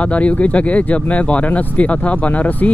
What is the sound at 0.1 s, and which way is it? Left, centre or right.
Speech, left.